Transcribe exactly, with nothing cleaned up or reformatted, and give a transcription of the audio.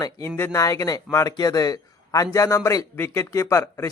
Indian നായകനെ മടക്കിയത്. അഞ്ചാം നമ്പറിൽ വിക്കറ്റ് കീപ്പർ.